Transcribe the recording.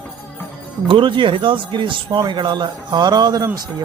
குருஜி ஹரிதாஸ்கிரி சுவாமிகளால் ஆராதனம் செய்ய.